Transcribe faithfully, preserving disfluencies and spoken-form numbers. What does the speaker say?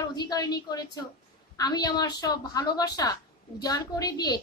অধিকারিণী করেছো। আমি আমার সব ভালোবাসা উজাড় করে দিয়ে।